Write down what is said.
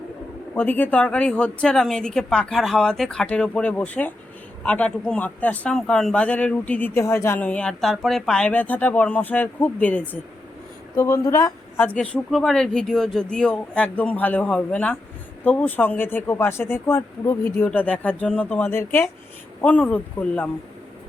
ওদিকে তরকারি হচ্ছে আর আমি এদিকে পাখার হাওয়াতে খাটের ওপরে বসে আটাটুকু মাখতে আসলাম, কারণ বাজারে রুটি দিতে হয় জানোই। আর তারপরে পায়ে ব্যথাটা বরমশাইয়ের খুব বেড়েছে। তো বন্ধুরা, আজকে শুক্রবারের ভিডিও যদিও একদম ভালো হবে না, তবু সঙ্গে থেকো, পাশে থেকো, আর পুরো ভিডিওটা দেখার জন্য তোমাদেরকে অনুরোধ করলাম।